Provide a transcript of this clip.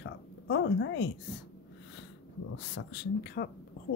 Cup. Oh, nice. A little suction cup.